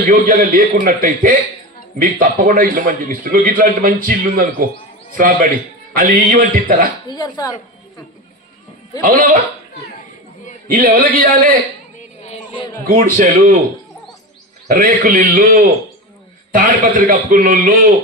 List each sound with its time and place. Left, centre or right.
0.1 s a man's voice: right
7.1 s speech: centre
9.0 s a man's voice: right
10.7 s a man's voice: right
11.9 s a sound: left
12.9 s a man's voice: right
14.7 s a man's voice: right